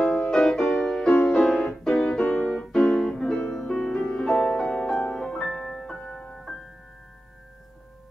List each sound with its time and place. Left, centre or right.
0.0 s music: centre
1.4 s piano: centre
1.9 s music: centre